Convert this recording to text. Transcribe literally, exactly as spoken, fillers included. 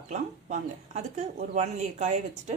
பார்க்கலாம் வாங்க. அதுக்கு ஒரு வாணலியை காய வச்சுட்டு.